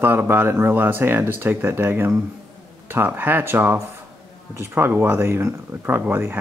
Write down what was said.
Thought about it and realized, hey, I just take that daggum top hatch off, which is probably why the